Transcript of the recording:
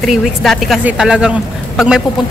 3 weeks. Dati kasi talagang pag may pupunta